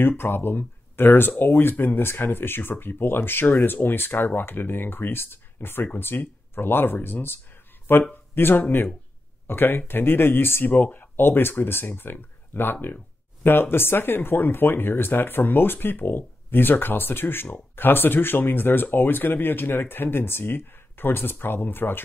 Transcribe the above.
New problem. There's always been this kind of issue for people. I'm sure it has only skyrocketed and increased in frequency for a lot of reasons, but these aren't new, okay? Candida, yeast, SIBO, all basically the same thing, not new. Now, the second important point here is that for most people, these are constitutional. Constitutional means there's always going to be a genetic tendency towards this problem throughout your